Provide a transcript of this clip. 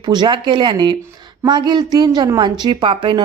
पूजा केल्याने मागील 3 जन्मांची पापे.